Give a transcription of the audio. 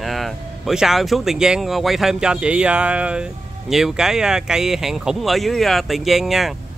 Bữa sau em xuống Tiền Giang quay thêm cho anh chị nhiều cái cây hàng khủng ở dưới Tiền Giang nha.